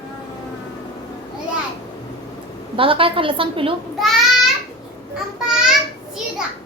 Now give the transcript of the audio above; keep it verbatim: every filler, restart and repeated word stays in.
दादा काय खाल्लं सांग पिलू. भात, आंबा, शिरा.